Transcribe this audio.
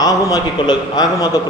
ஆகமாக்க.